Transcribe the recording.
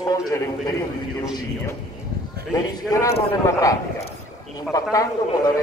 Svolgere un periodo di tirocinio, verificheranno nella pratica, impattando con la